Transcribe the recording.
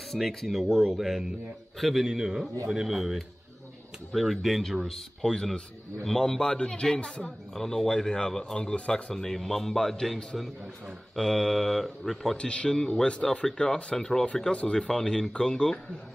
Snakes in the world and très vénéneux, hein? Venimeux, oui. Very dangerous, poisonous. Mamba de Jameson. I don't know why they have an Anglo-Saxon name. Mamba Jameson. Repartition, West Africa, Central Africa. So they found here in Congo.